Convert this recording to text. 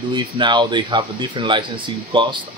Believe now they have a different licensing cost.